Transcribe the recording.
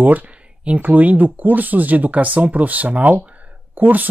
Incluindo cursos de educação profissional, cursos.